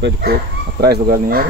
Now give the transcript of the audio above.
Pé de coco, atrás do galinheiro.